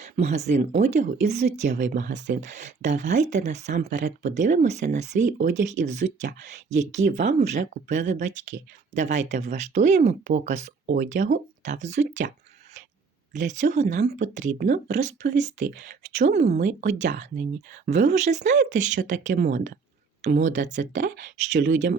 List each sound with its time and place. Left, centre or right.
0.0 s speech: right
8.4 s speech: right
8.9 s speech: right
13.5 s speech: right
14.1 s speech: right
20.9 s speech: right